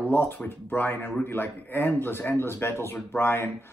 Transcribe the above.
A lot with Brian and Rudy, like endless, endless battles with Brian.